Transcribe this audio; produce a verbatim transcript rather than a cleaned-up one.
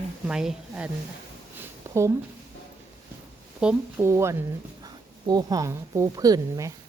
ไหมอัน พรม พรมปูอัน ปูห้องปูพื้นไหม